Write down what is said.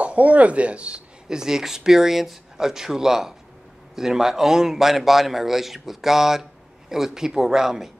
Core of this is the experience of true love within my own mind and body, my relationship with God, and with people around me.